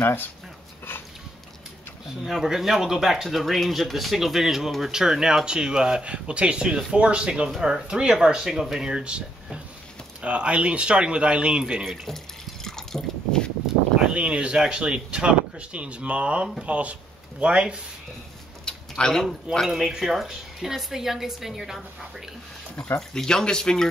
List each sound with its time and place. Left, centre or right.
0.0 s speech: left
2.2 s a woman's voice: centre
8.9 s speech: right
11.8 s speech: centre
12.6 s liquid: centre
14.0 s speech: right
18.7 s a sound: centre
19.9 s a woman's voice: centre
22.9 s speech: centre